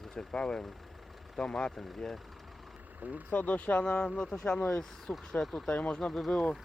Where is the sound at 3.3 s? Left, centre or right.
Left.